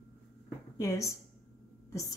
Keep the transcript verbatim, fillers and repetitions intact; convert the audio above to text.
is the